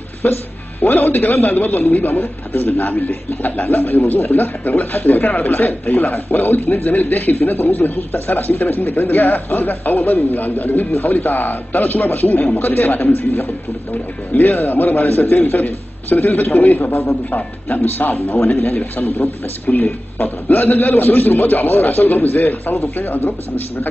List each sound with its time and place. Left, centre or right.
0.2 s a man's voice: left